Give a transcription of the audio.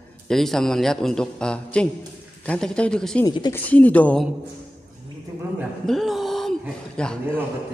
Jadi bisa melihat untuk Cing, kan kita udah kesini, kita kesini dong. Itu belum ya? Belum. Ya. Ini ruang.